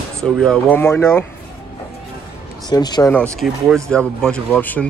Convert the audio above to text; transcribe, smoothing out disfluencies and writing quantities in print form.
So we are at Walmart now. Sam's trying out skateboards. They have a bunch of options.